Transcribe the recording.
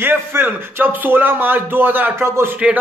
ये फिल्म जब 16 मार्च 2018 को थिएटर।